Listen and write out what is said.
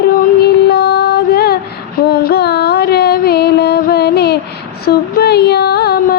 இல்லாத ஓங்கார வேலவனே சுப்பையா.